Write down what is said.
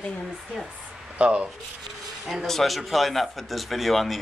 Oh. So I should probably not put this video on the